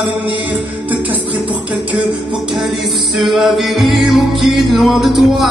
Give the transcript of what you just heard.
Venir te castrer pour quelques vocalises sera viril, mon guide loin de toi.